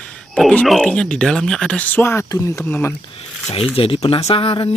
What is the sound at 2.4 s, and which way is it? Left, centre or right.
Speech, left.